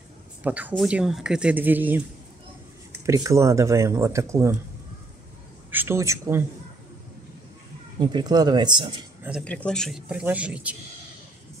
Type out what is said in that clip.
Подходим к этой двери, прикладываем вот такую штучку. Не прикладывается. Надо приложить.